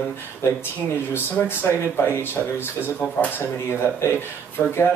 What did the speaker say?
Like teenagers so excited by each other's physical proximity that they forget